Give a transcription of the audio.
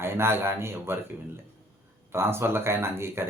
అయినా కానీ ఎవ్వరికి వినలే. ట్రాన్స్ఫర్లకైనా అంగీకరి.